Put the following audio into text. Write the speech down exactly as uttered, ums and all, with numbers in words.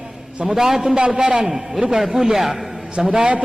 സമുദായത്തിന്റെ ആൾക്കാരാണ്, ഒരു കുഴപ്പമില്ല. സമുദായത്തിന്റെ.